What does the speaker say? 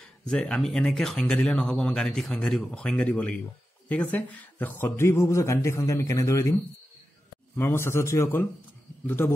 যে আমি এনেকৈ সংজ্ঞা দিলে নহ'ব, আমাক গাণিতিক সংজ্ঞা দিব লাগিব। ঠিক আছে, যে সদৃশ বহুভুজৰ গাণিতিক সংজ্ঞা আমি কেনেদৰে দিম? মৰমৰ ছাত্ৰ ছাত্ৰীসকল, দুটা।